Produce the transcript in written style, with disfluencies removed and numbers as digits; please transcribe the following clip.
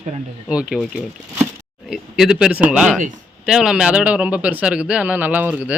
Okay okay okay. இது பெருசுங்களா? தேவலாமே, அதை விட ரொம்ப பெருசாக இருக்குது, ஆனால் நல்லாவும் இருக்குது.